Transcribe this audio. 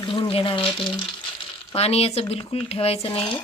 धुवून घेणार आहोत. पाणी याचं बिलकुल ठेवायचं नाही.